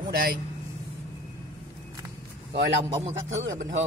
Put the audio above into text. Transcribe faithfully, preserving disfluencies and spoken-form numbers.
Đề. Rồi lòng bọng các thứ là bình thường.